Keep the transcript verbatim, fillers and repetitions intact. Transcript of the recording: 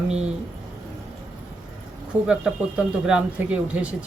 আমি খুব একটা প্রত্যন্ত গ্রাম থেকে উঠে এসেছি।